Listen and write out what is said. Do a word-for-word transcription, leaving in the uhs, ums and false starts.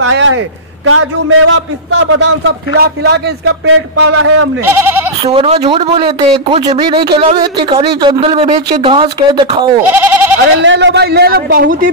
आया है। काजू, मेवा, पिस्ता, बादाम सब खिला खिला के इसका पेट पाला है हमने। सुअरवा झूठ बोले थे, कुछ भी नहीं खिलावे थे, खाली जंगल में बेच के घास कह दिखाओ। अरे ले लो भाई ले लो, बहुत ही।